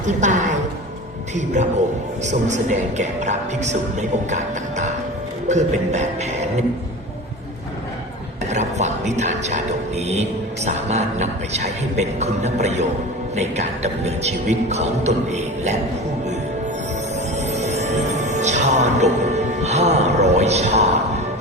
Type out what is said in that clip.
ธิบาย ที่พระองค์ทรงแสดงแก่พระภิกษุในโอกาสต่างๆ เพื่อเป็นแบบแผน รับฟังนิทานชาดกนี้สามารถนำไปใช้ให้เป็นคุณประโยชน์ในการดำเนินชีวิตของตนเองและผู้อื่น ชาดก500ชาติ